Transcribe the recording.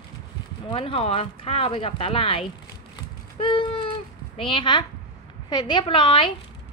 ม้วนห่อข้าวไปกับสาหร่าย ปึ้งเป็นไงคะ เสร็จเรียบร้อย